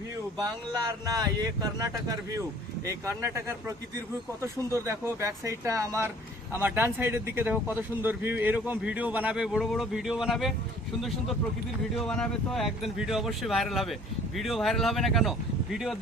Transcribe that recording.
View বাংলার না, এ কর্ণাটকার view. এই কর্ণাটকার প্রকৃতির ভিউ কত সুন্দর দেখো। ব্যাক সাইডটা আমার ডান সাইডের দিকে দেখো কত সুন্দর ভিউ। এরকম ভিডিও বানাবে, বড় বড় ভিডিও বানাবে, সুন্দর সুন্দর প্রকৃতির ভিডিও বানাবে, তো একদিন ভিডিও অবশ্যই ভাইরাল হবে। ভিডিও ভাইরাল হবে না কেন? ভিডিও।